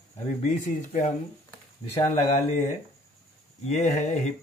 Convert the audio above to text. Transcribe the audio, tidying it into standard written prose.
अभी 20 इंच पे हम निशान लगा लिए। ये है हिप।